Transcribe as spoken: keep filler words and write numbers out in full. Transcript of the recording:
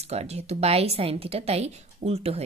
Square, যেহেতু by sine theta তাই উল্টো হয়ে।